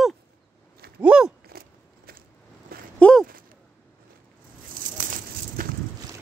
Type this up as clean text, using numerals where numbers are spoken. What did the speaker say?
Woo! Woo!